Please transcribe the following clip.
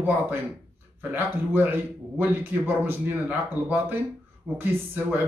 الباطن. فالعقل الواعي هو اللي كيبرمج لنا العقل الباطن وكيستوعب.